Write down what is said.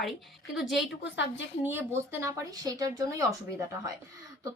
কিন্তু যেইটুকু সাবজেক্ট নিয়ে বসতে না পারি সেইটার জন্যই অসুবিধাটা হয়। তো।